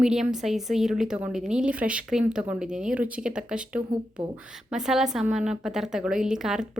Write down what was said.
Medium size ಈರುಳ್ಳಿ ತೊಗೊಂಡಿದ್ದೀನಿ. ಇಲ್ಲಿ ಫ್ರೆಶ್ ಕ್ರೀಮ್ ತೊಗೊಂಡಿದ್ದೀನಿ. ರುಚಿಗೆ ತಕ್ಕಷ್ಟು ಉಪ್ಪು, ಮಸಾಲ ಸಾಮಾನು ಪದಾರ್ಥಗಳು, ಇಲ್ಲಿ ಖಾರದ.